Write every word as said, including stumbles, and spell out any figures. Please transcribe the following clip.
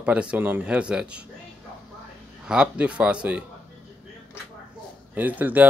Apareceu o nome reset. Rápido e fácil aí. Se ele der.